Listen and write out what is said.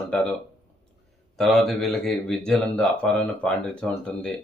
ఉంటారు. తర్వాత వీళ్ళకి విద్యలందు అపారమైన పాండిత్యం ఉంటుంది.